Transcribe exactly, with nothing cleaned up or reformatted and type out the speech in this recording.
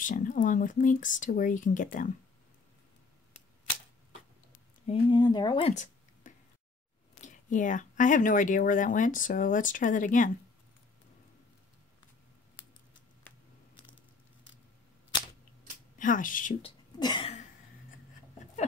Along with links to where you can get them. And there it went. Yeah, I have no idea where that went, so let's try that again. Ah, shoot.